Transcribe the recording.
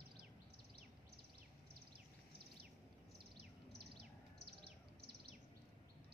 (no speech)